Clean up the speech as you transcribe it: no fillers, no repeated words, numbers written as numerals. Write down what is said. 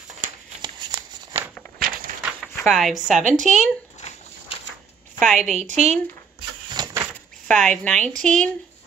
517, 518, 519,